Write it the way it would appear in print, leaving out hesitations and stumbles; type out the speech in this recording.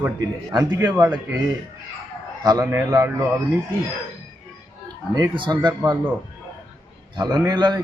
వడ్డీలే. అందుకే వాళ్ళకి తలనీలాల్లో అవినీతి, అనేక సందర్భాల్లో తలనీలాలే.